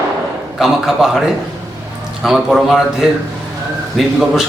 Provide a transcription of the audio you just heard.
কামাখ্যা পাহাড়ে আমার পরমারাধ্যের নির্বিকল্প।